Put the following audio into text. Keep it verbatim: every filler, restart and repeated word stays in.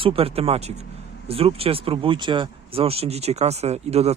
Super temacik. Zróbcie, spróbujcie, zaoszczędzicie kasę i dodatkowo.